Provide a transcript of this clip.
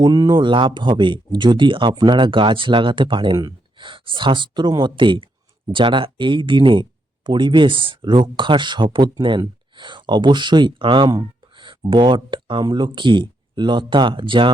পুণ্য লাভ হবে যদি আপনারা গাছ লাগাতে পারেন। শাস্ত্র মতে যারা এই দিনে পরিবেশ রক্ষার শপথ নেন, অবশ্যই আম, বট, আমলকি, লতা, জাম।